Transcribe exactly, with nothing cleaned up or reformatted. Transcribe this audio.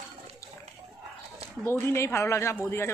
বৌদি নেই, ভালো লাগে না, বৌদি গেছে।